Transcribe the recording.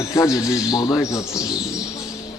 Çacı bir buğday kattı.